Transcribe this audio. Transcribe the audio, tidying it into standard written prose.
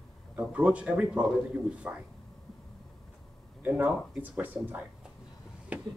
Approach every problem that you will find. And now it's question time.